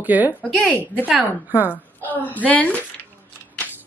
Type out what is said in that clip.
Okay. Okay, the town. Huh. Then.